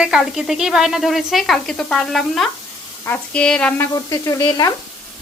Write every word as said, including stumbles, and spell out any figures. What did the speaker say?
কালকে থেকেই বায়না ধরেছে, কালকে তো পারলাম না, আজকে রান্না করতে চলে এলাম।